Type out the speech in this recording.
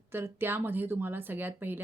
तर त्यामध्ये तुम्हाला सगळ्यात पहिले.